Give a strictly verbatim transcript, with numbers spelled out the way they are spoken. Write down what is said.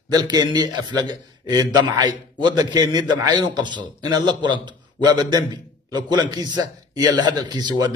Dalkeennii aflag damcay, waddankeennii damcay inuu qabsado, inaad la kulanto waaba dembi. La kulankiisa iyo la hadalkiisa waa.